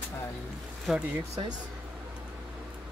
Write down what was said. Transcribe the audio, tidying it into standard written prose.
And 38 size.